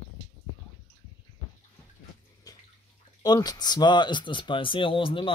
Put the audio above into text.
Und zwar ist es bei Seerosen immer